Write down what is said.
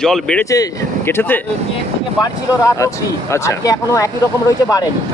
জল বেড়েছে গেটেতে? কালকে থেকে বাড়ছিল রাত অবধি। আচ্ছা। আজকে এখনো একই রকম রয়েছে, বাড়েনি।